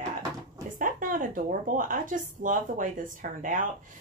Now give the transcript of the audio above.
Is that not adorable? I just love the way this turned out.